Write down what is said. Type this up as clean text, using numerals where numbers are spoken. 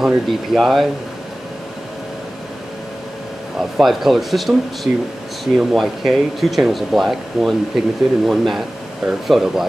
100 DPI, 5-color system, CMYK, 2 channels of black, one pigmented and one matte, or photo black.